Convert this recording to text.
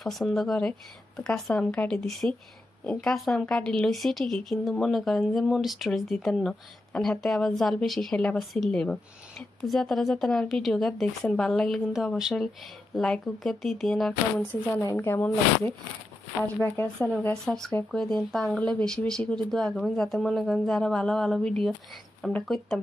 পছন্দ করে। তো কাঁচা আম কাটি দিছি, কাঁচা আম কাটি লইছি ঠিকই, কিন্তু মনে করেন যে মরিচ টরিচ দিতেন না, কারণ হাতে আবার জাল বেশি খাইলে আবার চিল্লাইব। তো যাতারা যাতারা আর ভিডিও গাত দেখছেন, ভালো লাগলে কিন্তু অবশ্যই লাইক উগা দিয়ে দিন আর কমেন্টসে জানাইন কেমন লাগছে। আর ব্যাকের চ্যানেল গাছ সাবস্ক্রাইব করে দিন। তো আঙ্গুলে বেশি বেশি করে দোয়া করবেন, যাতে মনে করেন যে আরো ভালো ভালো ভিডিও আমরা করতাম।